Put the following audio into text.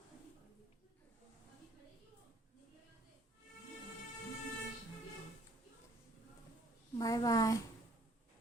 Bye bye.